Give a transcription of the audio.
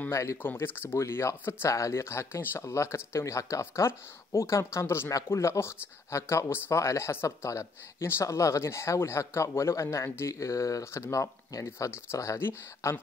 ما عليكم غير تكتبوا لي في التعاليق هكا ان شاء الله كتعطيوني هكا أفكار، وكنبقى ندرج مع كل أخت هكا وصفه على حسب الطلب. ان شاء الله غادي نحاول هكا، ولو ان عندي الخدمة يعني في هذه الفترة هذه.